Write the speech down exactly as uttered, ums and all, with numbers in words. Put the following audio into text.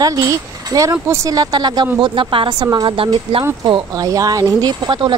Meron po sila talagang booth na para sa mga damit lang po. Ayan, hindi po katulad